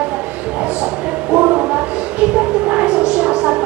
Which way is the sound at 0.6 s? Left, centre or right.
Centre.